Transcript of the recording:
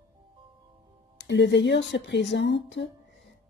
Le veilleur se présente.